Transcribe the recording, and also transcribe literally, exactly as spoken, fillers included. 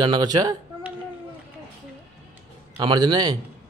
রান্না করছো আমার জন্যে?